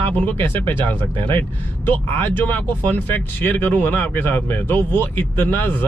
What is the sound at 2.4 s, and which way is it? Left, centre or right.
Speech, left.